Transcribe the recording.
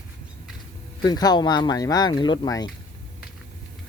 เพิ่งเข้ามาใหม่มากนี่รถใหม่